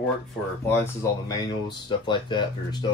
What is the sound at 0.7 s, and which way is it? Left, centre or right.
Speech, centre.